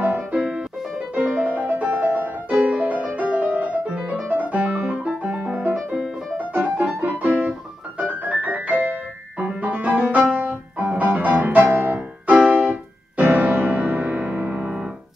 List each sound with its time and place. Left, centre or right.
0.0 s music: right
1.1 s music: right
4.3 s piano: right
6.3 s music: right
8.0 s piano: right
9.5 s music: right
12.4 s keyboard: right
13.1 s music: right